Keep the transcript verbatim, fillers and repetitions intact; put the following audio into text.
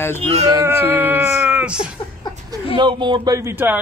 Has real man shoes. Yes! No more baby tires.